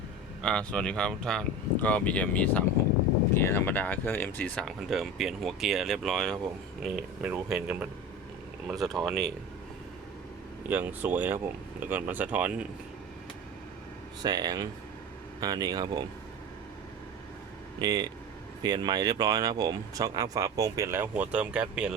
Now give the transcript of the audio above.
สวัสดีครับทุกท่านก็ BM E36 เกียร์ธรรมดาเครื่อง M43 คันเดิมเปลี่ยนหัวเกียร์เรียบร้อยนะครับผม นี่ไม่รู้เห็นกันมันสะท้อนนี่ ยังสวยนะครับผม แล้วก็มันสะท้อน แสง นี่ครับผม นี่เปลี่ยนใหม่เรียบร้อยนะครับผมช็อคอัพฝาโปร่งเปลี่ยนแล้วหัวเติมแก๊สเปลี่ยน